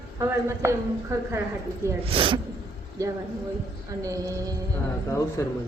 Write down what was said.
સવારમાંથી એમ ખરખરા હાટું તૈયાર જવાનું હોય અને હા, અવસરમાં.